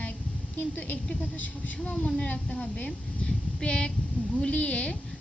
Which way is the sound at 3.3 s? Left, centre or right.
Left.